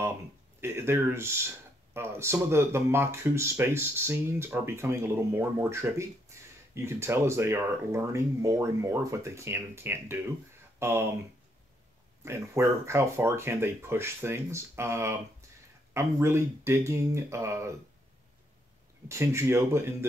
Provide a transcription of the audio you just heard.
There's some of the Maku space scenes are becoming a little more and more trippy. You can tell as they are learning more and more of what they can and can't do, and how far can they push things. I'm really digging Kenji Ohba in